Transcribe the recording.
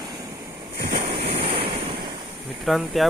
मित्रांनो, त्या.